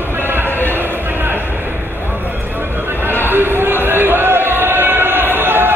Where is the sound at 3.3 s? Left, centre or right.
Right.